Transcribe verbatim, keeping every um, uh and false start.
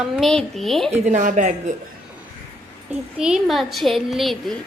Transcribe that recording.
మమ్మీది. ఇది నా బ్యాగ్. ఇది మా చెల్లిది.